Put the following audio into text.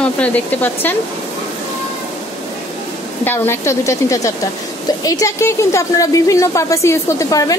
আপনারা দেখতে পাচ্ছেন, দারুণ, একটা দুইটা তিনটা চারটা। তো এটাকে কিন্তু আপনারা বিভিন্ন পারপাসে ইউজ করতে পারবেন।